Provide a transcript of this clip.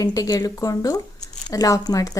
ಫ್ರಂಟಿಗೆ ಎಳ್ಕೊಂಡು ಲಾಕ್ ಮಾಡ್ತಾ.